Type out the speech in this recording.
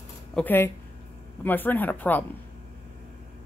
Okay? But my friend had a problem.